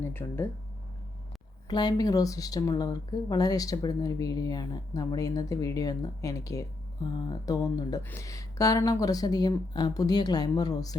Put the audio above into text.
വന്നിട്ടുണ്ട്. Climbing rose ഇഷ്ടമുള്ളവർക്ക് വളരെ ഇഷ്ടപ്പെടുന്ന ഒരു വീഡിയോയാണ് നമ്മുടെ ഇന്നത്തെ വീഡിയോ എന്ന് എനിക്ക് തോന്നുന്നുണ്ട്. കാരണം കുറച്ചധികം പുതിയ ക്ലൈംബർ റോസ്.